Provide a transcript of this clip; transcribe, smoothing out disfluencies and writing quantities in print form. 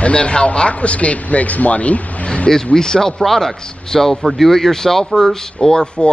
And then how Aquascape makes money is we sell products. So for do-it-yourselfers or for